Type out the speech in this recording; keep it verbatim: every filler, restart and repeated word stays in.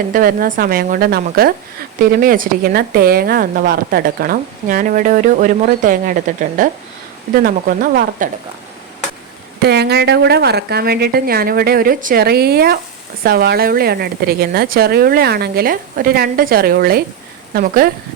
വെന്ത് വരുന്ന സമയം കൊണ്ട് നമുക്ക് തിരുമ്മി വെച്ചിരിക്കുന്ന തേങ്ങ ഒന്ന് വറുത്തെടുക്കണം. ഞാനിവിടെ ഒരു ഒരു മുറി തേങ്ങ എടുത്തിട്ടുണ്ട്. ഇത് നമുക്കൊന്ന് വറുത്തെടുക്കാം. തേങ്ങയുടെ കൂടെ വറക്കാൻ വേണ്ടിയിട്ട് ഞാനിവിടെ ഒരു ചെറിയ സവാള ഉള്ളിയാണ് എടുത്തിരിക്കുന്നത്. ചെറിയുള്ളി ആണെങ്കിൽ ഒരു രണ്ട് ചെറിയുള്ളി നമുക്ക്.